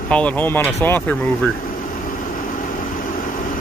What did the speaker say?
Haul it home on a swather mover.